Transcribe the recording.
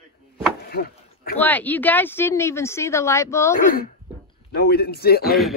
What, you guys didn't even see the light bulb? No, we didn't see it laying.